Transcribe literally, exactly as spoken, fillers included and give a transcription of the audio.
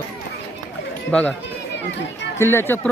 बघा किल्ल्याच्या.